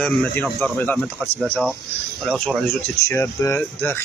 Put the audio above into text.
مدينة الدار البيضاء، منطقة سباتة، العثور على جثة شاب داخل.